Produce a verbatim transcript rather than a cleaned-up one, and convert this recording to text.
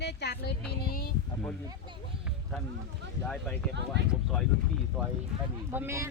ได้จัดเลยปีนี้ ครับพอดี ท่านย้ายไปแกบอกว่าให้ผมซอยรุ่นพี่ซอยท่าน บ่แม่